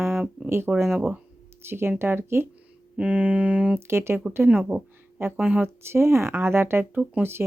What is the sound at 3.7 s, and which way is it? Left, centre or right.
Speech, right.